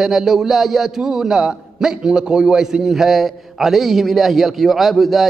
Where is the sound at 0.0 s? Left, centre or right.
Centre.